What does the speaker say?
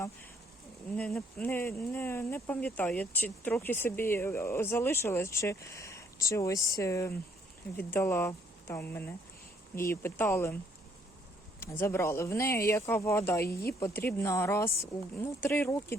Не пам'ятаю, я чи трохи собі залишила, чи ось віддала, там мене її питали, забрали. В неї яка вода, її потрібно раз у, ну, 3 роки.